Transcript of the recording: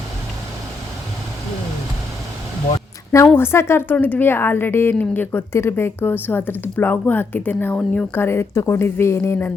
ನಾವು ಹೊಸ car ತೊಗೊಂಡಿದ್ವಿ, already ನಿಮಗೆ ಗೊತ್ತಿರಬೇಕು. ಸೊ ಅದ್ರದ್ದು ಬ್ಲಾಗು ಹಾಕಿದ್ದೆ ನಾವು, ನ್ಯೂ ಕಾರ್ ಎದಕ್ಕೆ ತೊಗೊಂಡಿದ್ವಿ, ಏನೇನು.